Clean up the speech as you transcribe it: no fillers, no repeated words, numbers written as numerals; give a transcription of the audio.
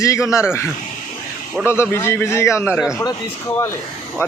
బిజీగా ఉన్నారు, ఫోటోలతో బిజీగా ఉన్నారు. తీసుకోవాలి.